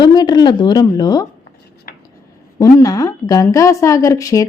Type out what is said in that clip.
కిలోమీటర్ల దూరంలో ఉన్న గంగాసాగర్.